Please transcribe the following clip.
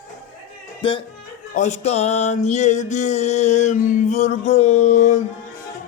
De aşktan yedim vurgun.